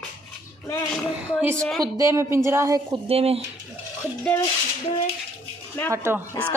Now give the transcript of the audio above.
इस खुद्दे में पिंजरा है, खुद्दे में, खुद्दे में हटो इसका।